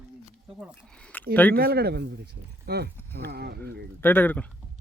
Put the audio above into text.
ಇಲ್ಲಿ ಮೇಲ್ಗಡೆ ಬಂದ್ಬಿಡಿ ಸರ್. ಹಾಂ. ಟೈಟಾಗಿ ಹಿಡ್ಕೊಳ್ಳಿ.